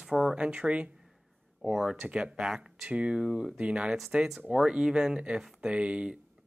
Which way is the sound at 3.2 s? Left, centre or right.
Centre.